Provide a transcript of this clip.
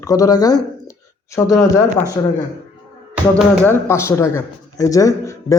কত টাকা? 17,500 টাকা, 17,500 টাকা। এই যে।